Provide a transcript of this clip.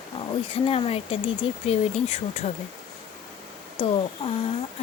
ওইখানে আমার একটা দিদির pre wedding shoot হবে। তো।